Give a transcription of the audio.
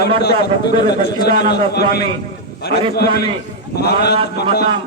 Samarth Sadhguru Sachchidananda Swamy Hariswami Maharaj Matham.